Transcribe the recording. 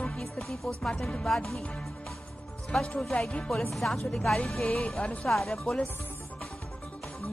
की स्थिति पोस्टमार्टम के बाद ही स्पष्ट हो जाएगी। पुलिस जांच अधिकारी के अनुसार पुलिस।